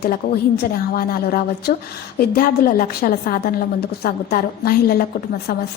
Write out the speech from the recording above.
ఊహించని ఆహ్వానాలు రావచ్చు. విద్యార్థుల లక్ష్యాల సాధనలో ముందుకు సాగుతారు. మహిళల కుటుంబ సమస్యలు.